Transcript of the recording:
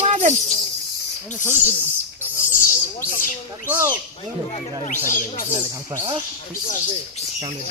দেন।